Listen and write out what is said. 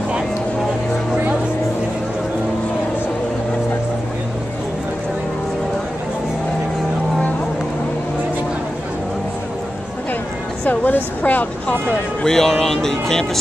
Okay, so what is Proud Papa? We are on the campus.